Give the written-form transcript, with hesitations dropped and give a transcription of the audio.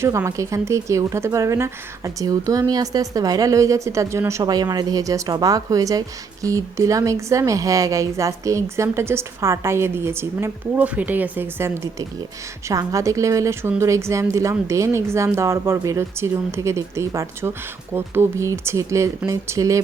আমাকে এখান থেকে কেউ উঠাতে পারবে না। আর যেহেতু আমি আস্তে আস্তে ভাইরাল হয়ে যাচ্ছি, তার জন্য সবাই আমার দেখে জাস্ট অবাক হয়ে যায়। কি দিলাম এক্সামে? হ্যাঁ গাইজ, আজকে এক্সামটা জাস্ট ফাটাইয়ে দিয়েছি, মানে পুরো ফেটে গেছে এক্সাম দিতে গিয়ে। সাংঘাতিক লেভেলে সুন্দর এক্সাম দিলাম। দেন এক্সাম দেওয়ার পর বেরোচ্ছি রুম থেকে, দেখতেই পারছো কত ভিড়, ছেলে মানে ছেলে।